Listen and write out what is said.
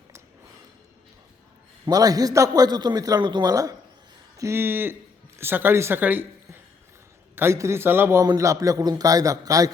मला हेच दाखवायचं होतं मित्रांनो तुम्हाला की सकाळी सकाळी काहीतरी चला बुवा म्हटलं आपल्याकडून काय.